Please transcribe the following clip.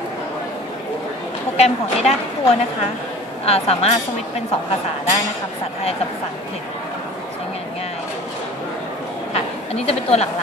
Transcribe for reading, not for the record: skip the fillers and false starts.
โปรแกรมของ ADA ทุกตัวนะคะ สามารถสวิตช์เป็น 2 ภาษาได้นะคะ ภาษาไทยกับภาษาอังกฤษ ใช้งานง่าย ค่ะ อันนี้จะเป็นตัวหลัง